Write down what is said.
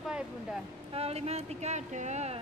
Apa ya Bunda? 53 ada.